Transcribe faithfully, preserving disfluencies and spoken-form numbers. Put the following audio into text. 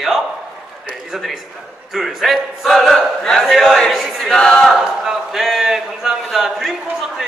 네, 인사드리겠습니다. 둘, 셋! Salute! 안녕하세요, 에이비식스입니다. 네, 감사합니다. 드림 콘서트.